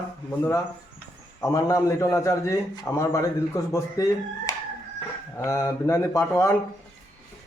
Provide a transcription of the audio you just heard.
বন্ধুরা, আমার নাম লিটন আচার্য, আমার বাড়ি দিলখুশ বস্তি, বিনানি পার্ট 1।